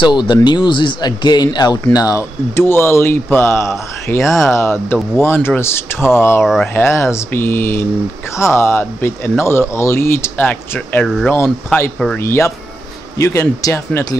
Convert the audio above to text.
So the news is again out now. Dua Lipa, yeah, the wondrous star has been caught with another elite actor, Arón Piper. Yep, you can definitely